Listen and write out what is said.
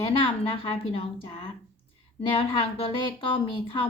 นะนำนะคะพี่น้องจ๋า แนวทางตัวเลขก็มีเข้า